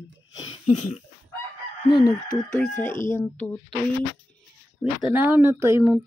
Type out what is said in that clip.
Na nagtutoy sa iyang tutoy. Wait, tanaw na to imong.